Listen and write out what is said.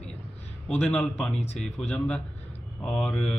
ہے۔ اوہدے نال پانی سیف ہو جاندا اور۔